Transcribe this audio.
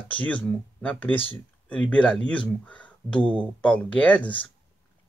Né, por esse liberalismo do Paulo Guedes.